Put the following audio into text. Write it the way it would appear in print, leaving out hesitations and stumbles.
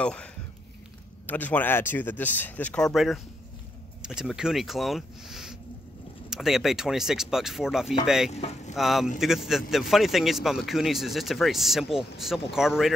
I just want to add too that this carburetor, it's a Mikuni clone. I think I paid 26 bucks for it off eBay. The funny thing is about Mikunis is it's a very simple carburetor.